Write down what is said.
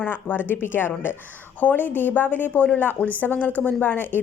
വർദ്ധിപ്പിക്കാറുണ്ട്. Holy, Deepavali പോലുള്ള ഉത്സവങ്ങൾക്ക് മുൻപാണ്.